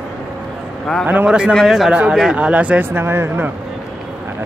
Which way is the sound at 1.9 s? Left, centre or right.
Centre.